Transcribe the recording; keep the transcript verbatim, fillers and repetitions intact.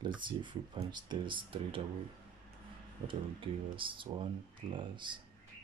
Let's see if we punch this straight away, what it will give us. one plus.